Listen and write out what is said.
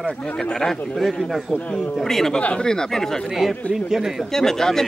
Ναι, καταράκτη. Πρέπει να κοπεί η Πριν από αυτό. Πριν από αυτό. Και πριν και μετά. Και μετά.